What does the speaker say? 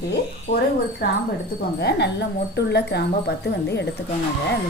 ஒரே ஒரு கிராம்பு எடுத்துக்கோங்க. நல்லா மொட்டுள்ள கிராம்பை பார்த்து வந்து எடுத்துக்கோங்க. இந்த